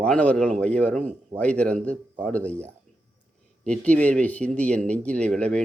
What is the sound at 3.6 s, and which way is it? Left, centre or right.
Speech, centre.